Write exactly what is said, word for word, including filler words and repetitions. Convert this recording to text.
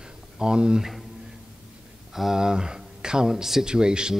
On uh, current situation.